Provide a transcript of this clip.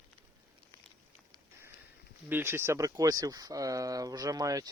Більшість абрикосів вже мають.